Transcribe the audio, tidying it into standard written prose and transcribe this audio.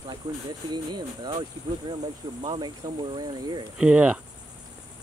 Like we're investigating him, but I always keep looking around, make sure Mom ain't somewhere around the area. Yeah.